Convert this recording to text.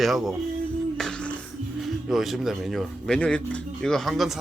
하고 요 있습니다. 매뉴얼 이거 한 권.